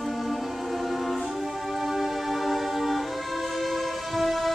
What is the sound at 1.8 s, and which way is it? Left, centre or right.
Music, centre.